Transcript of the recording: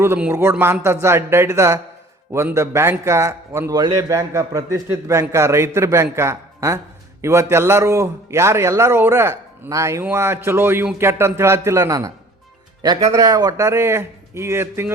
ಮುರುಗೋಡ್ ಮಹಾಂತಜ್ಜ ಅಡ್ಡಾಡಿದ ಒಂದು ಬ್ಯಾಂಕ, ಒಂದು ಒಳ್ಳೆಯ ಬ್ಯಾಂಕ, ಪ್ರತಿಷ್ಠಿತ ಬ್ಯಾಂಕ, ರೈತರ ಬ್ಯಾಂಕ. ಹಾಂ, ಇವತ್ತೆಲ್ಲರೂ ಯಾರು ಎಲ್ಲರೂ ಅವರ. ನಾ ಇವ ಚಲೋ ಇವ್ ಕೆಟ್ಟ ಅಂತ ಹೇಳತ್ತಿಲ್ಲ ನಾನು. ಯಾಕಂದ್ರೆ ಒಟ್ಟಾರೆ ಈಗ ತಿಂಗಳ.